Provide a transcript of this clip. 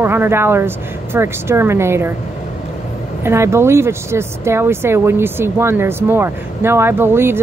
$400 for Xterminator. And I believe it's just, they always say when you see one, there's more. No, I believe